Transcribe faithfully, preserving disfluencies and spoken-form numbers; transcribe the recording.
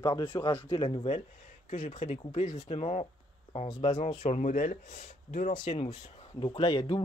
Par-dessus, rajouter la nouvelle que j'ai prédécoupée justement en se basant sur le modèle de l'ancienne mousse. Donc là, il y a double.